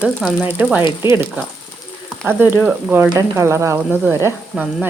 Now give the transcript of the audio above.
നന്നായിട്ട് വഴറ്റിയെടുക്കാം. അതൊരു ഗോൾഡൻ കളറാവുന്നത് വരെ നന്നായി.